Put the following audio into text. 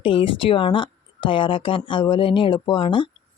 ടേസ്റ്റിയുമാണ് തയ്യാറാക്കാൻ, അതുപോലെ തന്നെ എളുപ്പമാണ്.